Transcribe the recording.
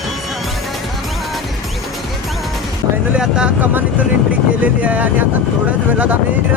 Finally आता कमानीतून entry केलेली आहे आणि आता थोड्याच वेळात आम्ही.